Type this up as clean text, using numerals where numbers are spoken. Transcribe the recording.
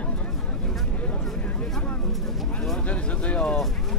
천천히 쓰세요.